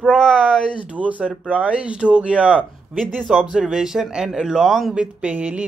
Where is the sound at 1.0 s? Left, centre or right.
Right.